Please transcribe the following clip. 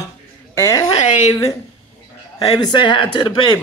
And Haven. Haven, say hi to the people.